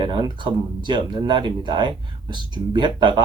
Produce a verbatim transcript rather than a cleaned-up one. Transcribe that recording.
큰 문제 없는 날입니다. 그래서 준비했다가.